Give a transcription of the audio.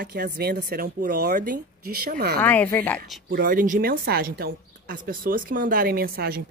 Que as vendas serão por ordem de chamada. Ah, é verdade. Por ordem de mensagem. Então, as pessoas que mandarem mensagem.